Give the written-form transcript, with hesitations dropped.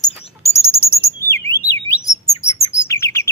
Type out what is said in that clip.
(no speech)